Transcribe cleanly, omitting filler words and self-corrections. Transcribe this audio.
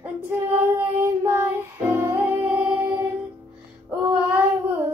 Until I lay my head, oh, I will.